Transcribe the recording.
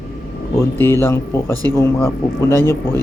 Kunti lang po kasi kung mapupunan nyo po.